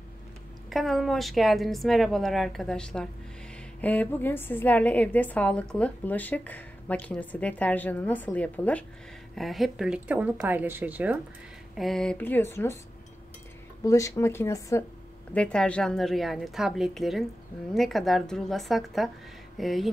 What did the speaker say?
Kanalıma hoş geldiniz. Merhabalar arkadaşlar. Bugün sizlerle evde sağlıklı bulaşık makinesi deterjanı nasıl yapılır? Hep birlikte onu paylaşacağım. Biliyorsunuz bulaşık makinesi deterjanları, yani tabletlerin ne kadar durulasak da yine